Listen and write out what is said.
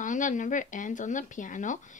Song that number ends on the piano.